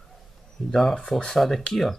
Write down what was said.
E dá uma forçada aqui, ó.